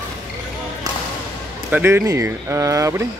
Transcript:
Tak ada ni, apa ni?